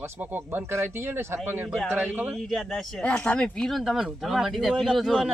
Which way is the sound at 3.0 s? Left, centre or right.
Centre.